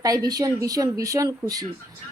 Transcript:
তাই ভীষণ ভীষণ ভীষণ খুশি।